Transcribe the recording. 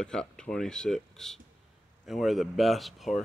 The COP26 and where the best